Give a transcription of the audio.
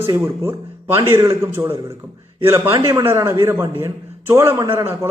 சேவூர் போர் பாண்டியர்களுக்கும் சோழர்களுக்கும். இதுல பாண்டிய மன்னரான வீரபாண்டியன் சோழ மன்னரான